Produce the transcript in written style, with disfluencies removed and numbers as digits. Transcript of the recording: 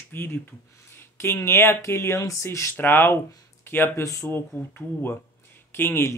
Espírito, quem é aquele ancestral que a pessoa cultua, quem ele.